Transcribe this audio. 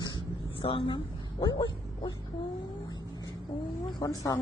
ส่องนำ อุ้ย อุ้ย อุ้ย โอ้ย โอ้ย คนส่อง